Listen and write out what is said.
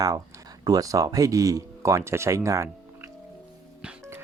9 ตรวจสอบให้ดีก่อนจะใช้งาน